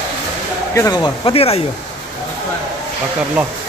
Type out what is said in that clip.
के छ खबर? कतिखेर आइयो? भर्खर। ल।